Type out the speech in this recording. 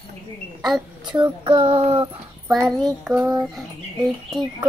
Akchuko, Pariko, Litiko.